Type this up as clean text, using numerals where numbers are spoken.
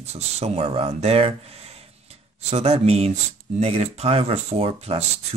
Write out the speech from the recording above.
So somewhere around there. So that means negative pi over 4 plus 2.